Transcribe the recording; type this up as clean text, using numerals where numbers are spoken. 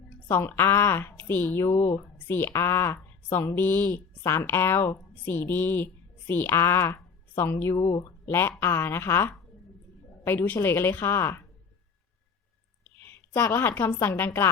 2R 4U 4R 2D 3L 4D 4R 2U และ R นะคะ ไปดูเฉลยกันเลยค่ะ จากรหัสคำสั่งดังกล่าว